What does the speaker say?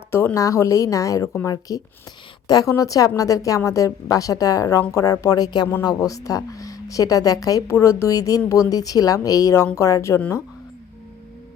তো না হলেই না, এরকম আর কি। তো এখন হচ্ছে আপনাদেরকে আমাদের বাসাটা রং করার পরে কেমন অবস্থা সেটা দেখাই। পুরো 2 দিন বন্দি ছিলাম এই রং করার জন্য।